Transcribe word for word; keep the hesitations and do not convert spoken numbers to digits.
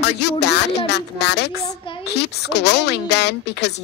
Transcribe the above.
Are you bad in mathematics? Keep scrolling then, because.